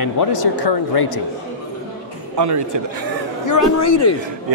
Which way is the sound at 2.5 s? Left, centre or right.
Right.